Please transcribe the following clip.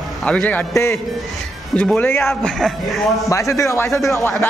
अभिषेक हट्टे, कुछ बोलेंगे आप? भाई साहब देखो, भाई साहब देखो.